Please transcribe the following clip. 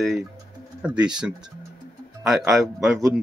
A decent. I wouldn't